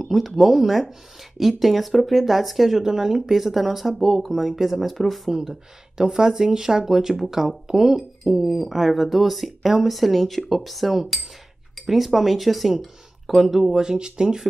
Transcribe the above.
Muito bom, né? E tem as propriedades que ajudam na limpeza da nossa boca, uma limpeza mais profunda. Então, fazer enxaguante bucal com a erva doce é uma excelente opção, principalmente assim, quando a gente tem dificuldade.